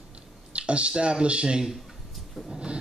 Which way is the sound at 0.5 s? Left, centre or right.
Right.